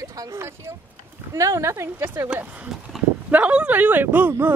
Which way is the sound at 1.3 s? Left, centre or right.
Right.